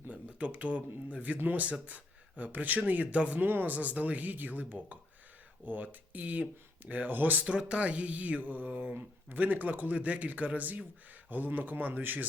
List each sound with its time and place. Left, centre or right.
0.1 s speech: right
7.5 s speech: right